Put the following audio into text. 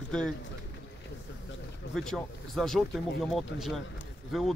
Gdy zarzuty mówią o tym, że wy.